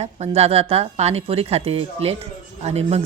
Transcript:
पण जाता जाता पाणीपुरी खाते एक प्लेट आणि मग.